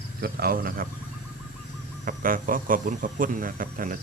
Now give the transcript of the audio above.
จดเอานะครับ ครับก็ขอขอบคุณขอบคุณนะครับท่านอา